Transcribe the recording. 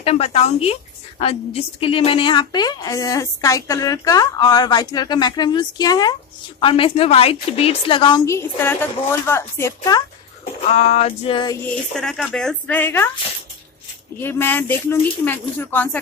Item बताऊंगी, जिसके लिए मैंने यहाँ पे स्काई कलर का और वाइट कलर का मैक्रम यूज किया है और मैं इसमें वाइट बीड्स लगाऊंगी इस तरह का गोल शेप का, और ये इस तरह का बेल्स रहेगा। ये मैं देख लूंगी कि मैं मुझे कौन सा।